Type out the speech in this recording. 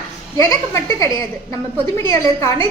எனக்கு மட்டும் கிடையாது, நம்ம பொது மீடியாவில் இருக்க அனைத்து.